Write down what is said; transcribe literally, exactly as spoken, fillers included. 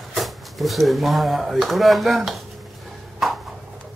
Procedemos a, a decorarla.